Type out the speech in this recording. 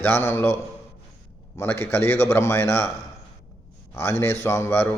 విధానంలో మనకి కలియుగ బ్రహ్మ అయిన ఆంజనేయ స్వామి వారు.